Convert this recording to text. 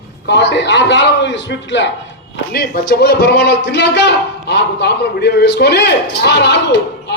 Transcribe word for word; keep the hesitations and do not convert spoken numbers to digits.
కాబట్టి ఆ కాలం ఈ స్వీట్ల అన్ని పచ్చబోజ పరమాణాలు తిన్నాక ఆకు తాంబూలం విడియం వేసుకొని ఆ రాజు.